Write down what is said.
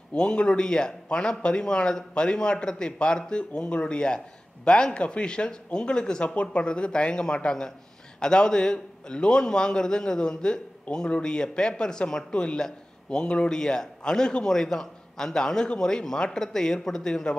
உங்களுடைய பண பரிமாற்றத்தை பார்த்து உங்களுடைய பேங்க் அஃபீஷியல்ஸ் உங்களுக்கு சப்போர்ட் பண்ணுறதுக்கு தயங்க மாட்டாங்க. அதாவது லோன் வாங்குறதுங்கிறது வந்து உங்களுடைய பேப்பர்ஸை மட்டும் இல்லை, உங்களுடைய அணுகுமுறை தான். அந்த அணுகுமுறை மாற்றத்தை ஏற்படுத்துகின்ற.